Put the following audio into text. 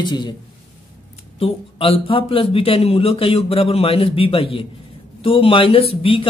चीजें। तो alpha plus beta यानी मूलों का योग बराबर minus B by ए, तो माइनस बी का।